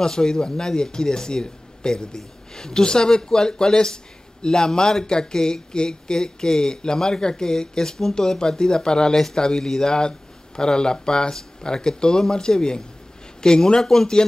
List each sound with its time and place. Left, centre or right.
0.0 s speech: centre